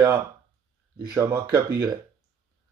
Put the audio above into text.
Diciamo, a capire.